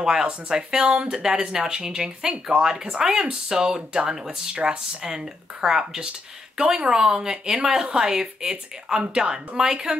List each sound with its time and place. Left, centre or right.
0.0 s speech: centre